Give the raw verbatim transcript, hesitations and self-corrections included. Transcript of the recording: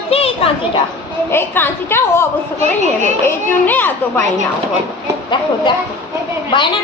এই কাঁচিটা, এই কাঁচিটা ও অবশ্য করে নেবে, এই জন্যে এত বায়না ওর। দেখো দেখো বায়না।